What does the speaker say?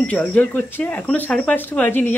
জল জল করছে। এখনো 5:30 বাজেনি।